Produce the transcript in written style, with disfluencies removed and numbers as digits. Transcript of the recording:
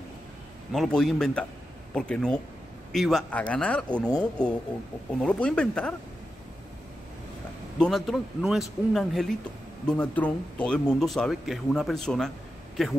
No lo podía inventar, porque no iba a ganar o no lo podía inventar. Donald Trump no es un angelito. Donald Trump, todo el mundo sabe que es una persona que